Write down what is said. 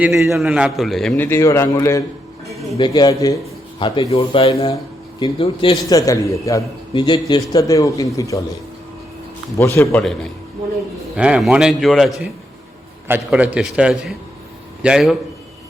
জিনিস যেন না তোলে, এমনিতেই ওর আঙুলের বেঁকে আছে, হাতে জোর পায় না, কিন্তু চেষ্টা চালিয়ে যাচ্ছে। আর নিজের চেষ্টাতেও কিন্তু চলে, বসে পড়ে নাই। হ্যাঁ, মনের জোর আছে, কাজ করার চেষ্টা আছে। যাই হোক।